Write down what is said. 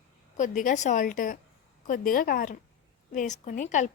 కొద్దిగా సాల్ట్, కొద్దిగా కారం వేసుకుని.